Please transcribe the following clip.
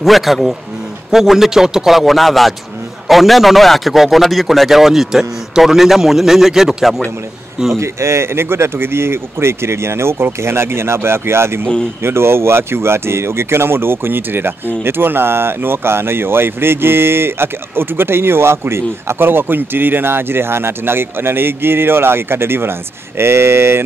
Gwekagwo koguo nĩkĩo tũkoragwo na thanju. Ona ĩno no ya kĩgongona, ndigĩkũnengera ũnyite, tondũ nĩ nyamũ, nĩ kĩndũ kĩamũre. Okay, nĩ ngwenda tũgĩthiĩ kũrĩkĩrĩria na nĩ ũgũkorwo ũkĩheana nginya namba yaku ya thimũ nĩ ũndũ wa ũguo wakiuga atĩ ũngĩkĩona mũndũ gũkũnyitĩrĩra. Nĩ tuona nĩwoka na your wife rĩngĩ ũtungata-inĩ ũyũ waku rĩ, akoragwo akũnyitĩrĩire na njĩra ĩhana atĩ na rĩngĩ rĩrĩa ũragĩka deliverance.